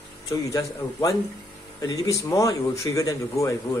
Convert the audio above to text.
So you just one a little bit small, it will trigger them to go and go.